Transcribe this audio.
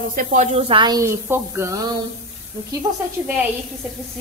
Você pode usar em fogão, no que você tiver aí que você precisa.